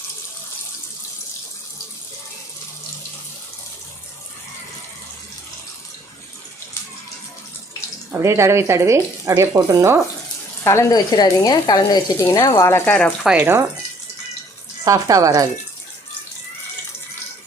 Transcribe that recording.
அப்படியே தடவி தடவி அப்படியே போட்டுடணும். கலந்து வச்சிடாதீங்க. கலந்து வச்சிட்டிங்கன்னா வாழைக்காய் ரஃப் ஆகிடும், சாஃப்டாக வராது.